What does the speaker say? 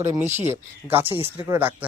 করে মিশিয়ে গাছে স্প্রে করে রাখতে।